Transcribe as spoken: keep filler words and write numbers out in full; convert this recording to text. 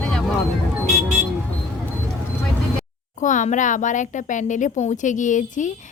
দেখো, আমরা আবার একটা প্যান্ডেলে পৌঁছে গিয়েছি।